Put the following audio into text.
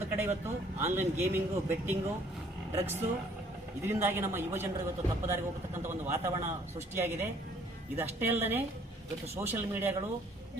ಕಡೆ ಇವತ್ತು online gaming, betting, drugs, ಇದರಿಂದಾಗಿ ನಮ್ಮ ಯುವಜನರು ಇವತ್ತು ತಪ್ಪುದಾರಿಗೆ ಹೋಗತಕ್ಕಂಥ ಒಂದು ವಾತಾವರಣ ಸೃಷ್ಟಿಯಾಗಿದೆ. ಇದಷ್ಟೇ ಅಲ್ಲದೆ ಇವತ್ತು ಸೋಷಿಯಲ್ ಮೀಡಿಯಾಗಳು.